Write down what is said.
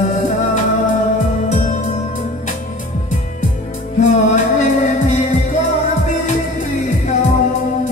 Sao? Hỏi em có biết hay không?